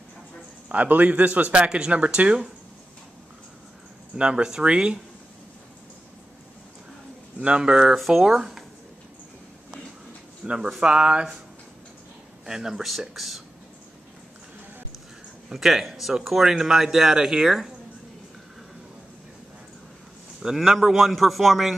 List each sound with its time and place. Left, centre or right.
0.7 s speech: right
4.2 s speech: centre
7.3 s speech: right
7.9 s speech: centre
10.4 s speech: centre
12.4 s speech: centre
15.5 s speech: centre
20.4 s speech: centre